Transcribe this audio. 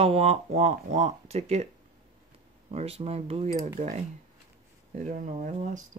Wah, wah, wah ticket. Where's my booyah guy? I don't know. I lost him.